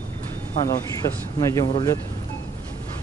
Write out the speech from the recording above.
А, ну, сейчас найдем рулет.